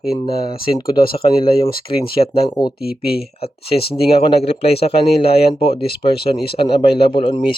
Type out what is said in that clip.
Akin na send ko daw sa kanila yung screenshot ng OTP. At since hindi nga ako nag-reply sa kanila, ayan po, "This person is unavailable on.